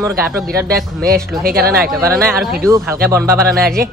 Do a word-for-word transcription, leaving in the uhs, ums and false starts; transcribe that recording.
মোৰ গাটো বিৰাট বেয়া, ঘুমাই আছিলো, সেইকাৰণে আহিব পৰা নাই আৰু ভিডিঅ' ভালকে বনাব পৰা নাই আজি।